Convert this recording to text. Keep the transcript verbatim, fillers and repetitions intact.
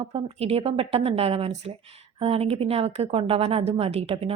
അപ്പം ഇടിയപ്പം പെട്ടെന്നുണ്ടായതാണ് മനസ്സിൽ. അതാണെങ്കിൽ പിന്നെ അവൾക്ക് കൊണ്ടുപോകാൻ അത് മതി കേട്ടോ. പിന്നെ.